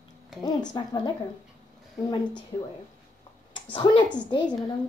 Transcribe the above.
Het smaakt wel lekker. Maar niet heel erg. Het is gewoon net als deze, maar dan...